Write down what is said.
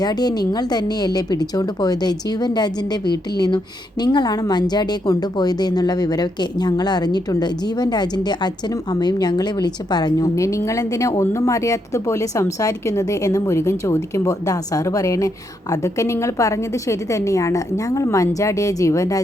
മഞ്ചാടിയെ നിങ്ങൾ തന്നെയല്ലേ പിടിച്ചോണ്ട് പോയത്? ജീവൻ രാജിന്റെ വീട്ടിൽ നിന്നും നിങ്ങളാണ് മഞ്ചാടിയെ കൊണ്ടുപോയത് എന്നുള്ള വിവരമൊക്കെ ഞങ്ങൾ അറിഞ്ഞിട്ടുണ്ട്. ജീവൻ രാജിന്റെ അച്ഛനും അമ്മയും ഞങ്ങളെ വിളിച്ച് പറഞ്ഞു. പിന്നെ നിങ്ങളെന്തിനാ ഒന്നും അറിയാത്തതുപോലെ സംസാരിക്കുന്നത് എന്ന് മുരുകൻ ചോദിക്കുമ്പോൾ ദാസാറ് പറയണേ, അതൊക്കെ നിങ്ങൾ പറഞ്ഞത് ശരി തന്നെയാണ്. ഞങ്ങൾ മഞ്ചാടിയെ ജീവൻ